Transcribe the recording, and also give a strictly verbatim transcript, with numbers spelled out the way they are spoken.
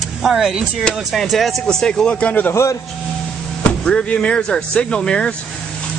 All right, interior looks fantastic. Let's take a look under the hood. Rear view mirrors are signal mirrors.